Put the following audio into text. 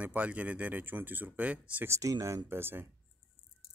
नेपाल के लिए दे रहे 34 रुपये 69 पैसे।